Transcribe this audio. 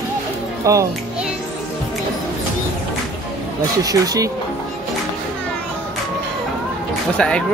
Oh. And this is my sushi. That's your sushi? And this is my What's that, egg roll?